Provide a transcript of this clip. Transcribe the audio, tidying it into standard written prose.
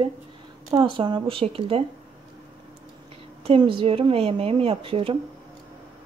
Daha sonra bu şekilde temizliyorum ve yemeğimi yapıyorum.